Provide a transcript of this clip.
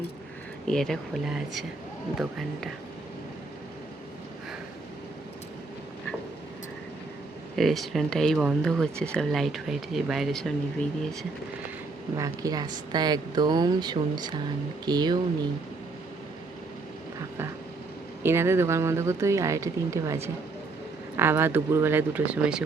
ইয়েটা খোলা আছে দোকানটা। রেস্টুরেন্টটা এই বন্ধ হচ্ছে, সব লাইট ফাইট বাইরে সব নিভিয়ে দিয়েছে। বাকি রাস্তা একদম শুনশান, কেউ নেই, ফাঁকা। এনাদের দোকান বন্ধ করতে ওই 2:30 3টে বাজে। আবার দুপুরবেলায় 2টোর সময় এসে।